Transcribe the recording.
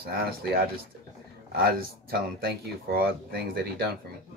Honestly, I just tell him thank you for all the things that he done for me.